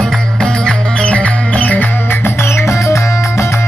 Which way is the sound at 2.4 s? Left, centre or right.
Left.